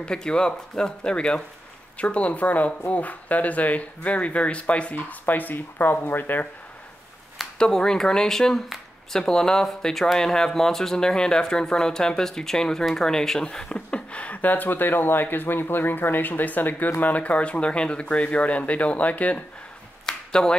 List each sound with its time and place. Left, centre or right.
0.0 s speech: centre
5.2 s speech: left
7.5 s speech: centre
8.6 s a sound: centre
9.2 s speech: centre; by 19.4 s left
20.1 s a sound: centre